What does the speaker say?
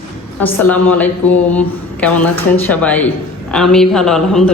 আসসালামু আলাইকুম, কেমন আছেন সবাই? আমি ভালো আলহামদুলিল্লাহ।